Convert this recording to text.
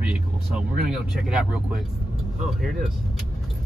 Vehicle. So we're gonna go check it out real quick. Oh, here it is.